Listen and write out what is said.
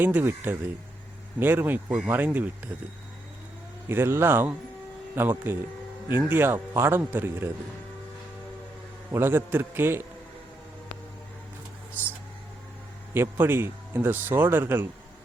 மறைந்து விட்டது, நேர்மை போய் மறைந்து விட்டது. இதெல்லாம் நமக்கு இந்தியா பாடம் தருகிறது. உலகத்திற்கே எப்படி இந்த சோழர்கள்.